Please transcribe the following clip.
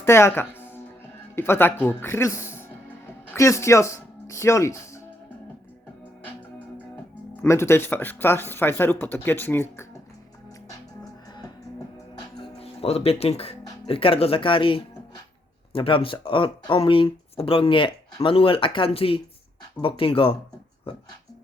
Steakas. I w ataku Christos Tzolis. Mamy tutaj Szwajcarów, podopiecznik Ricardo Zakari. Na bramce Omlin, w obronie Manuel Akanji, obok niego.